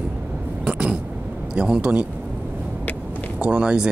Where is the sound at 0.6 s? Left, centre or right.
Right.